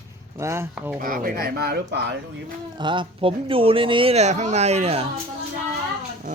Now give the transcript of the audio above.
นะโอ้โห ป๋าไปไหนมาหรือเปล่าในช่วงนี้ ฮะผมอยู่ในนี้แหละข้างในเนี่ย